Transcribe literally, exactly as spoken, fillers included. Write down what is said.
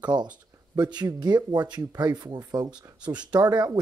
Cost. But you get what you pay for, folks. So start out with